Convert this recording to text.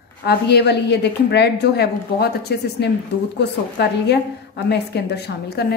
अब ये वाली, ये देखें ब्रेड जो है वो बहुत अच्छे से इसने दूध को सोक कर लिया है। अब मैं इसके अंदर शामिल करने।